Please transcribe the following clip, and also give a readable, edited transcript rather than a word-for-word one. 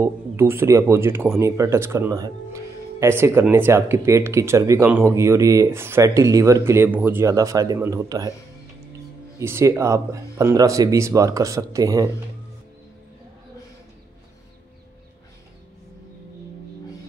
दूसरी अपोजिट कोहनी पर टच करना है। ऐसे करने से आपकी पेट की चर्बी कम होगी और ये फैटी लीवर के लिए बहुत ज़्यादा फ़ायदेमंद होता है। इसे आप 15 से 20 बार कर सकते हैं।